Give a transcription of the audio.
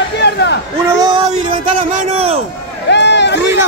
1, 2, Avi, levantá la mano. Subí la